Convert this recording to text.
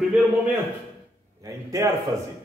Primeiro momento é a intérfase.